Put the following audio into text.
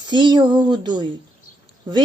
Всі його годують.